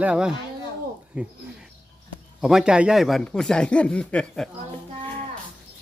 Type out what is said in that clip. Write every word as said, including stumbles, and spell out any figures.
แล้ววะ ออกมาจ่ายย่ายบันผู้จ่ายเงิน จ้า